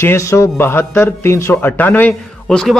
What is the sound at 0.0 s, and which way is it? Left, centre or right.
Speech, left.